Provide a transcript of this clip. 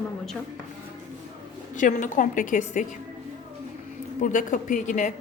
Tamam hocam. Camını komple kestik. Burada kapıyı yine.